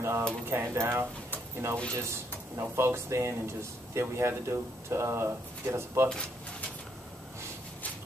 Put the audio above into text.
We came down, we just, focused in and just did what we had to do to get us a bucket.